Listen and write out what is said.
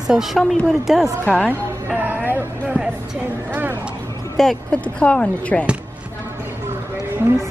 So show me what it does, Kai. I don't know how to turn it on. Get that, put the car on the track. Let me see.